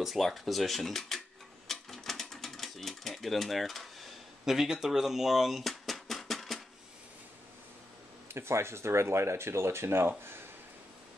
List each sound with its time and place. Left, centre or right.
0.0 s speech: centre
1.7 s typewriter: centre
8.3 s speech: right